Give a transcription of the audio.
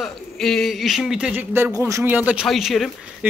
İşim bitecek, giderim komşumun yanında çay içerim.